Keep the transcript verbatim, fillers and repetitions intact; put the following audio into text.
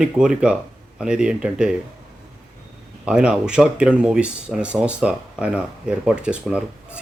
కోరిక అనేది ఏంటంటే, ఆయన ఉషా కిరణ్ మూవీస్ అనే సంస్థ ఆయన ఏర్పాటు చేసుకున్నారు.